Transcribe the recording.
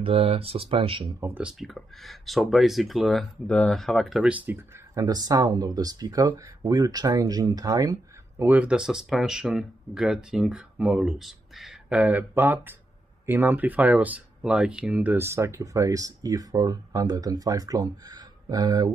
The suspension of the speaker. So basically the characteristic and the sound of the speaker will change in time with the suspension getting more loose. But in amplifiers like in this Accuphase E405 clone,